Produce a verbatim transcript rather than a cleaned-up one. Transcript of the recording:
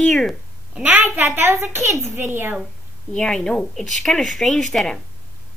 Here. And I thought that was a kid's video. Yeah, I know. It's kind of strange that a